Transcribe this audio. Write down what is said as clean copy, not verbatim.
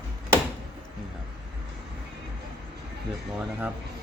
นี่ครับ เรียบร้อยนะครับ